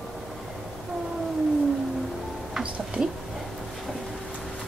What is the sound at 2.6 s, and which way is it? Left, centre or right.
Mouse, right.